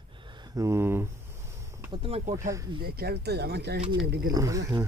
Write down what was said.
उतना कोठा चढ़ते जाना चाहिए।